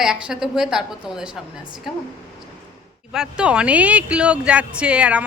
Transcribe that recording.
একসাথে হয়ে তারপর তোমাদের সামনে আসছি, কেমন? এবার তো অনেক লোক যাচ্ছে, আর।